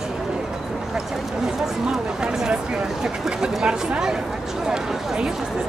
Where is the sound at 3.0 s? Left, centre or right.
Centre.